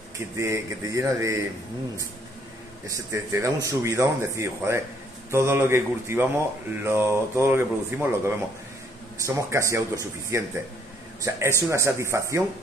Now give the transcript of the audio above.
Que te llena de... Te da un subidón decir, joder, todo lo que cultivamos, todo lo que producimos lo comemos. Somos casi autosuficientes. O sea, es una satisfacción.